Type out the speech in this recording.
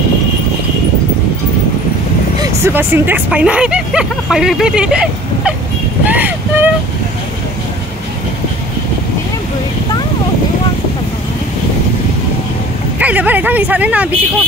Suba Sintex painai. Pai bai bai di. Kaile bari thang sanai na bisi kok.